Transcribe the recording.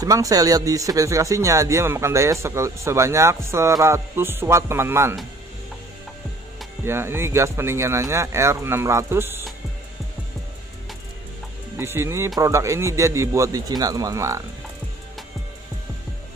Memang saya lihat di spesifikasinya dia memakan daya sebanyak 100 watt teman-teman. Ya, ini gas pendinginannya R600. Di sini produk ini dia dibuat di Cina teman-teman.